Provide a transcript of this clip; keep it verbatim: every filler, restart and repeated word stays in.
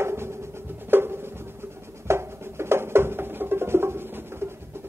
(no speech)